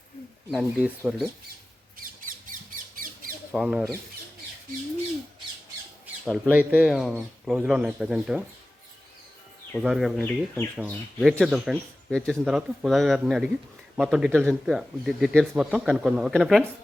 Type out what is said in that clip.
నందీశ్వరుడు స్వామివారు. తలుపులు అయితే క్లోజ్లో ఉన్నాయి ప్రజెంట్. పూజారి గారిని అడిగి కొంచెం వెయిట్ చేద్దాం ఫ్రెండ్స్. వెయిట్ చేసిన తర్వాత పూజారి గారిని అడిగి మొత్తం డీటెయిల్స్ మొత్తం కనుక్కుందాం. ఓకేనా ఫ్రెండ్స్?